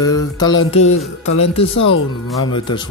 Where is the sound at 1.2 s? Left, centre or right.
Left.